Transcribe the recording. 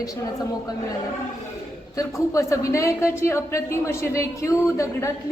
निरीक्षणाचा मौका मिळाला. तर खूप असं विनायकाची अप्रतिम अशी रेखीव दगडातली.